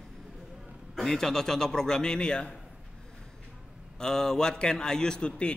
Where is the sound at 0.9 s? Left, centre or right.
Centre.